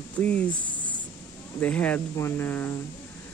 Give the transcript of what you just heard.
Police, they had one.